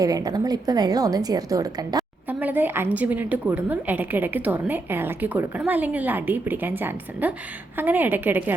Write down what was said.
വേണ്ട, നമ്മളിപ്പോൾ വെള്ളമൊന്നും ചേർത്ത് കൊടുക്കണ്ട. നമ്മളിത് 5 മിനിറ്റ് കൂടുമ്പം ഇടയ്ക്കിടയ്ക്ക് തുറന്ന് ഇളക്കി കൊടുക്കണം, അല്ലെങ്കിൽ അടി പിടിക്കാൻ ചാൻസ് ഉണ്ട്. അങ്ങനെ ഇടയ്ക്കിടയ്ക്ക്.